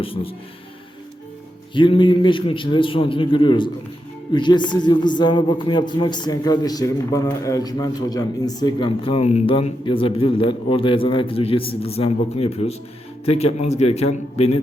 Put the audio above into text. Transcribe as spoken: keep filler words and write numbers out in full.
Yirmi yirmi beş gün içinde sonucunu görüyoruz. Ücretsiz yıldızname bakımı yaptırmak isteyen kardeşlerim bana Ercüment Hocam Instagram kanalından yazabilirler. Orada yazan herkese ücretsiz yıldızname bakımı yapıyoruz. Tek yapmanız gereken beni